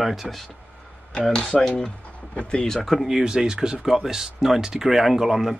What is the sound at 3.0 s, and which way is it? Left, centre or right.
Speech, centre.